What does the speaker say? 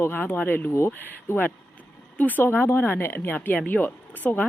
်ကားသွားတဲ့လူကို သူက သူစော်ကားသွားတာနဲ့အမျှပြန်ပြီးတော့စော်ကား